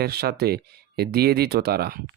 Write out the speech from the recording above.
সাথে দিয়ে দিত তারা।